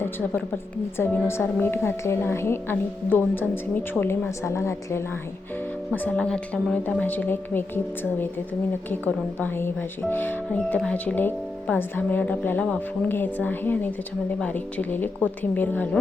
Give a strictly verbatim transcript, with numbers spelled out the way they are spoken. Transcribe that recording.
त्याच्याबरोबर मी चवीनुसार मीठ घातलेलं आहे आणि दोन चमचे मी छोले मसाला घातलेला आहे. मसाला घातल्यामुळे त्या भाजीला एक वेगळीच चव येते. तुम्ही नक्की करून पहा ही भाजी. आणि त्या भाजीला एक पाच दहा मिनिट आपल्याला वाफवून घ्यायचं आहे आणि त्याच्यामध्ये बारीक चिरलेली कोथिंबीर घालून.